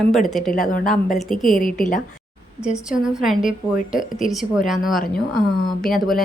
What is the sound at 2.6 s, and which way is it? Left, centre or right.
A woman's voice, centre.